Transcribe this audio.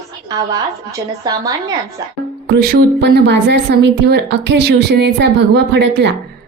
आवाज जनसामान्यांचा. कृषी उत्पन्न बाजार समितीवर अखेर शिवसेनेचा भगवा फडकला.